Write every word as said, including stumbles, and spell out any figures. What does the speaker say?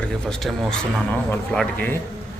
First time వస్తున్నాను వాళ్ళ ఫ్లాట్కి.